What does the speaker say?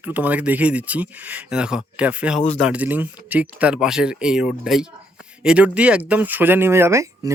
একটু তোমাদেরকে দেখিয়ে দিচ্ছি। দেখো ক্যাফে হাউস দার্জিলিং, ঠিক তার পাশের এই রোডটাই। এই রোড দিয়ে একদম সোজা নেমে যাবে।